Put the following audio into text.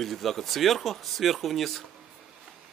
Выглядит так вот сверху, сверху вниз.